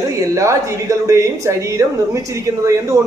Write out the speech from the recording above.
എല്ലാ ജീവികളുടെയും ശരീരം നിർമ്മിച്ചിരിക്കുന്നത് എന്തുകൊണ്ട്?